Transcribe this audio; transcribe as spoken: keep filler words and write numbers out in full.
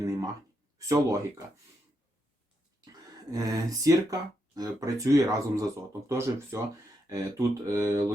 Магній. Все логіка. Е, Сірка е, працює разом з азотом. Теж все е, тут.